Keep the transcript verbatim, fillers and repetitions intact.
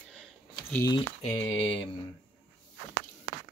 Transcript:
Y eh,